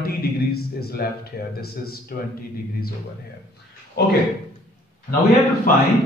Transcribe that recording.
Degrees is left here. This is 20 degrees over here. Okay, now we have to find